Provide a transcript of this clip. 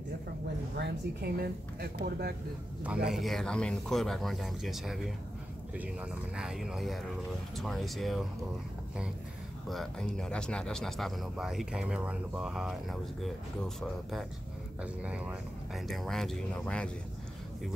Different when Ramsey came in at quarterback? I mean, yeah, the quarterback run game is just heavier because, you know, number 9, you know, he had a little torn ACL or thing. But, you know, that's not stopping nobody. He came in running the ball hard, and that was good for Pax. That's his name, right? And then Ramsey, you know, Ramsey, he